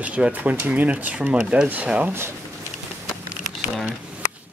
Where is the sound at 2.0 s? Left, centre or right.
Right.